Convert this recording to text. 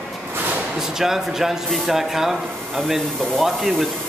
This is John for johnsbeat.com. I'm in Milwaukee with